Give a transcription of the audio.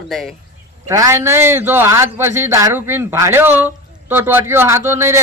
દે. Try નહીં, જો હાથ પછી દારૂ પીને ભાળ્યો તો ટોટિયો હાથો નહીં રે.